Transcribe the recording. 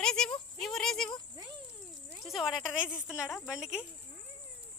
Race ఇవ్వు, ఇవ్వు, race ఇవ్వు. చూసే వాడు ఎట్ట రేస్ ఇస్తున్నాడా బండికి.